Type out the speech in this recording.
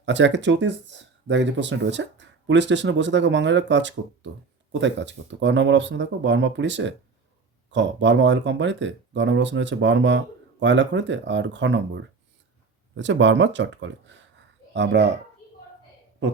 আচ্ছা, 1-34 দেখা যে প্রশ্নটা রয়েছে, পুলিশ স্টেশনে বসে থাকা বাঙালিরা কাজ করতো, কোথায় কাজ করতো? ক নম্বর অপশন দেখো বার্মা পুলিশে, খ বার্মা অয়েল কোম্পানিতে, গ নম্বর অপশন রয়েছে বার্মা কয়লা খনিতে, আর ঘ নম্বর রয়েছে বার্মা চটকলে। আমরা।